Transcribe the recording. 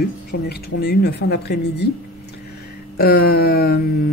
J'en ai retourné une fin d'après-midi.